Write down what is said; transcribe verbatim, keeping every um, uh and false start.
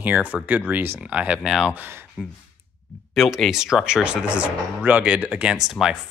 Here for good reason. I have now built a structure so this is rugged against my